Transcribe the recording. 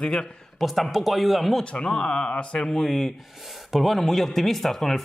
Noticias, pues tampoco ayudan mucho, ¿no? A ser muy, pues bueno, muy optimistas con el